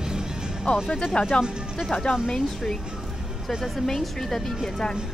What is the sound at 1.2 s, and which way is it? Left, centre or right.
Speech, left.